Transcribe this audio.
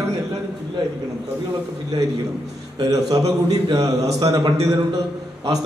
എല്ലാവരും ചില്ലായിരിക്കണം, കവികളൊക്കെ ചില്ലായിരിക്കണം. സഭ കൂടി ആസ്ഥാന പണ്ഡിതനുണ്ട്.